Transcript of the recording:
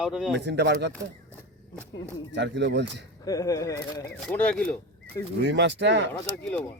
মেশিনটা বার করতো, 4 কিলো বলছে। 15 কিলো। রুই মাছটা। 4 কিলো।